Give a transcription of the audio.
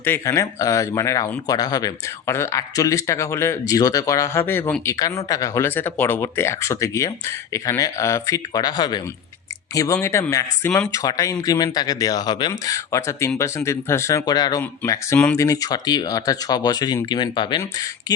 এখানে মানে রাউন্ড করা হবে। অর্থাৎ 48 টাকা হলে জিরোতে করা হবে এবং 51 টাকা হলে সেটা পরবর্তী 100-তে গিয়ে এখানে ফিট করা হবে। এবং এটা ম্যাক্সিমাম 6টা ইনক্রিমেন্ট তাকে দেওয়া হবে, অর্থাৎ 3% 3% করে আরও ম্যাক্সিমাম তিনি 6টি অর্থাৎ 6 বছর ইনক্রিমেন্ট পাবেন।